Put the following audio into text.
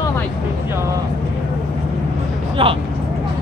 하나 이 새끼야. 야.